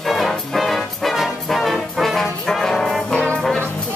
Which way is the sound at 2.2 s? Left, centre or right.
Centre.